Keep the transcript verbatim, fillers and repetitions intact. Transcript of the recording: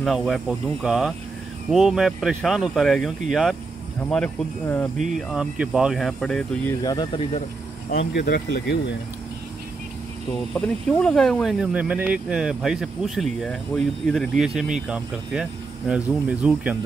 बना हुआ है पौधों का, वो मैं परेशान होता रह गया हूँ कि यार हमारे खुद भी आम के बाग हैं पड़े, तो ये ज़्यादातर इधर आम के दरख्त लगे हुए हैं, तो पता नहीं क्यों लगाए हुए हैं इन्होंने। मैंने एक भाई से पूछ लिया है, वो इधर D H A में ही काम करते हैं, ज़ू में, ज़ू के अंदर।